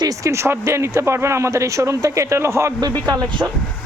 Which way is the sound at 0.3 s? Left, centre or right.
Right.